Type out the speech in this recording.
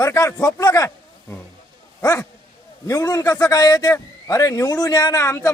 सरकार झोपलं काय? हा? निवडून कसं काय येते? अरे निवडून या ना आमचं.